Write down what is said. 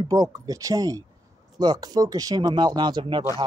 Broke the chain. Look, Fukushima meltdowns have never happened.